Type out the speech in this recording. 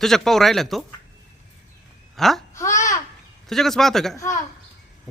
तुझ्या पाहू राहिला का तो? हा? हा. तुझ्याकच पाहतोय का? हा.